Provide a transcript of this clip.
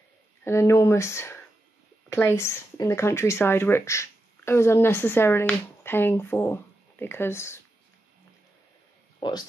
An enormous place in the countryside which I was unnecessarily paying for because what's